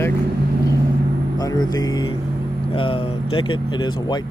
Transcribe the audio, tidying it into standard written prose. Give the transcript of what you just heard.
Under the decket, it is a white